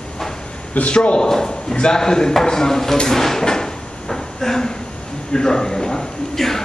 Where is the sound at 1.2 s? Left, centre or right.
Left.